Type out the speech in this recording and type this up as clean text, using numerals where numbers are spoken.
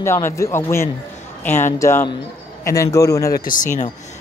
On a win and then go to another casino.